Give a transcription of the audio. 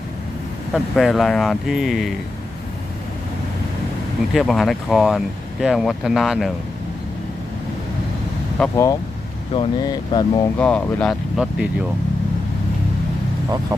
ท่านไปรายงานที่ กรุงเทพมหานครแจ้งวัฒนะ1ครับผมช่วงนี้8 โมงก็เวลารถติดอยู่ ขอขอบ